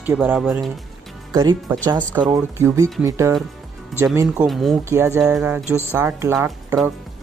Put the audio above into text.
के बराबर है। करीब 50 करोड़ क्यूबिक मीटर ज़मीन को मूव किया जाएगा, जो 60 लाख ट्रक।